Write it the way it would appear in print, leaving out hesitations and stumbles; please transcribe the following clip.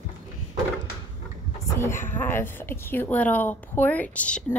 So you have a cute little porch.